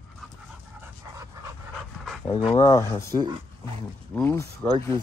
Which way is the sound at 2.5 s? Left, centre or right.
Centre.